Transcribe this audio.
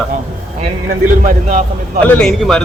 അങ്ങനെ ഇങ്ങനെ എന്തെങ്കിലും ഒരു മരുന്ന് ആ സമയത്ത്? അല്ലല്ല, എനിക്ക് മരുന്ന്.